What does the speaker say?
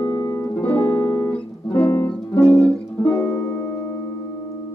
(no speech)